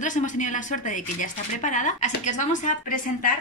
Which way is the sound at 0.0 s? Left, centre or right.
Left.